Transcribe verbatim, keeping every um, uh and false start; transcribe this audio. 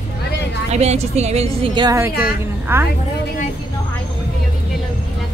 Ahí viene el chistín, ahí viene el chistín. Quiero saber qué. ¿Ah? Vienen a decirnos algo porque yo vi que lo,